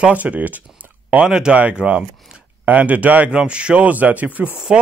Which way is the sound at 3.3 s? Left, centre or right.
Right.